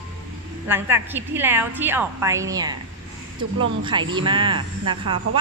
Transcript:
หลังจากคลิปที่แล้วที่ออกไปเนี่ย จุกลมขายดีมากนะคะ เพราะว่า